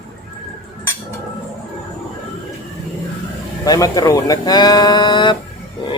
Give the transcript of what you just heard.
ใบมะกรูดนะครับ